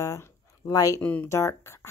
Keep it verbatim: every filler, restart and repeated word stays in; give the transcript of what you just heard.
Light and dark.